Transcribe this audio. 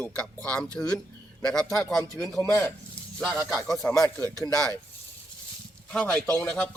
กับความชื้นนะครับ ถ้าความชื้นเขามากรากอากาศก็สามารถเกิดขึ้นได้ ถ้าไผ่ตรงนะครับ